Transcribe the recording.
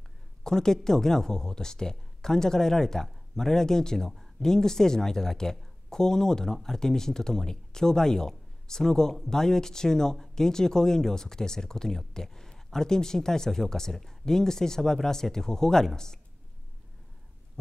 この欠点を補う方法として、患者から得られたマラリア原虫の ring stage の間だけ高濃度のアルテミシンとともに共培養、その後培養液中の原虫抗原量を測定することによってアルテミシン耐性を評価する ring stage survival assay という方法があります。